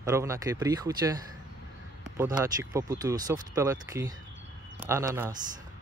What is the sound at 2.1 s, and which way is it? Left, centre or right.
Speech, centre.